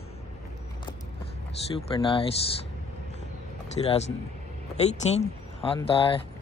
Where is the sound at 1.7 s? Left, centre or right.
Centre.